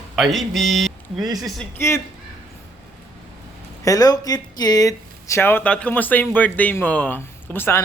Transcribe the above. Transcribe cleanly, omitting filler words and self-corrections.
Ay, busy si Kit. Hello, Kit Kit. Shout out. Kumusta yung birthday mo? Kumusta ka?